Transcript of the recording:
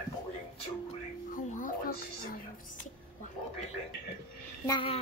保應照顧你，按時食藥，唔好俾病。